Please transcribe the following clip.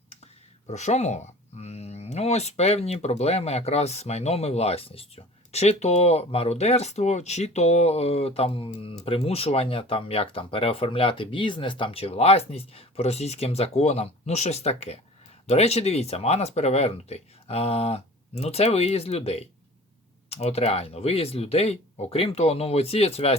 Про що мова? Ну, ось певні проблеми якраз з майном і власністю. Чи то мародерство, чи то там примушування, там, як там, переоформляти бізнес там, чи власність по російським законам, ну щось таке. До речі, дивіться, Манас перевернутий. Ну, це виїзд людей. От реально, виїзд людей. Окрім того, ну оці зв'язки.